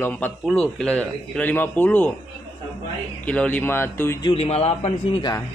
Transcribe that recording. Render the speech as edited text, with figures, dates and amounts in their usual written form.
Kilo 40, kilo 50, kilo 57, 58 di sini kah?